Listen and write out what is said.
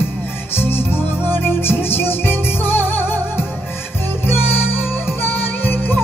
心肝里亲像冰山，不甘来。